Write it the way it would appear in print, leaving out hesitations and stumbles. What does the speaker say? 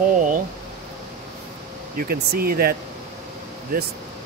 Hole, you can see that this